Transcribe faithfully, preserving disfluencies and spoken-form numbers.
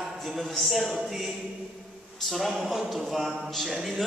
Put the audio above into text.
ומבשר אותי בשורה מאוד טובה שאני לא.